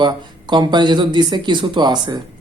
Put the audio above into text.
Company যেহেতু দিছে কিছু তো আছে।